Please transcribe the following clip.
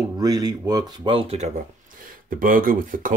Really works well together. The burger with the